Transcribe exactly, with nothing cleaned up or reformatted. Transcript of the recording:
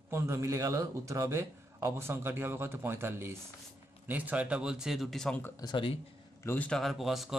পনেরো মিলে গেল, উত্তর হবে অপর সংখ্যাটি হবে কত? পঁয়তাল্লিশ। নেক্সট ছয়টা বলছে দুটি সংখ্যা সরি লঘিষ্ঠ আকারে প্রকাশ কর।